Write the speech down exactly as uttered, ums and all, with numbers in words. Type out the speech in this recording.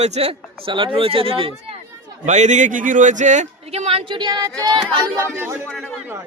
রয়েছে, স্যালাড রয়েছে এদিকে। ভাই, এদিকে কি কি রয়েছে? এদিকে মাঞ্চুরিয়ান আছে।